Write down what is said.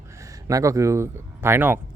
นะก็คือภายนอก